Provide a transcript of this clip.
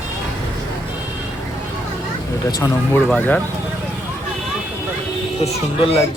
এটা 6 নম্বর বাজার, খুব সুন্দর লাগছে।